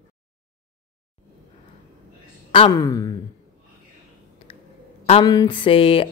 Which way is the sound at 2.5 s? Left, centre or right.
Centre.